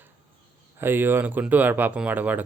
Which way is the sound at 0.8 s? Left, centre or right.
Right.